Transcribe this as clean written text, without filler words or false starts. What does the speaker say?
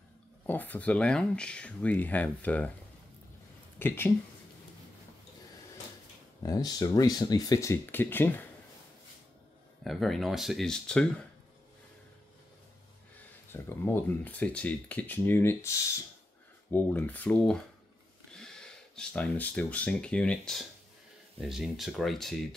Off of the lounge we have a kitchen. Now, this is a recently fitted kitchen. Very nice it is too. So we've got modern fitted kitchen units, wall and floor, stainless steel sink unit. There's integrated